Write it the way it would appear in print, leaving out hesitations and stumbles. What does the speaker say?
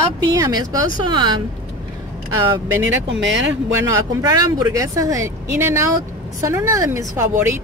Papi, a mi esposo, a venir a comer, bueno, a comprar hamburguesas de In-N-Out. Son una de mis favoritas.